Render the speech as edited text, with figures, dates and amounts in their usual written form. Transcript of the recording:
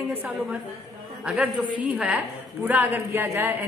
सालों भर। अगर जो फी है पूरा अगर दिया जाए।